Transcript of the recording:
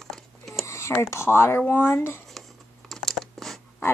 Harry Potter wand. I